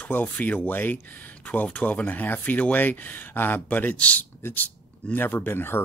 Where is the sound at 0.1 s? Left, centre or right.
Left.